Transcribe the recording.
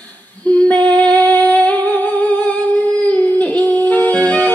Mến yêu.